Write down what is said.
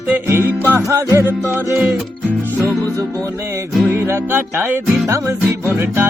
এই পাহাড়ের তরে, সবুজ বনে ঘুইরা কাটায় দিতাম জীবনটা।